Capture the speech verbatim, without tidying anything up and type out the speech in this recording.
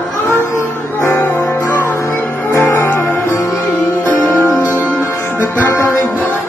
Awit mo, awit mo. Nagpapaliwanag.